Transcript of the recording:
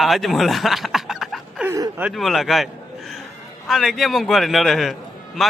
હજમોલા હજમોલા ખાય. આને કેમ મોંઘવારી નડે છે?